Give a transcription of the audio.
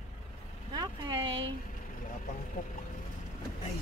Okay. Wala pang cook. Ay.